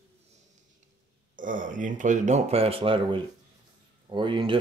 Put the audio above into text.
You can play the don't pass ladder with it, or you can just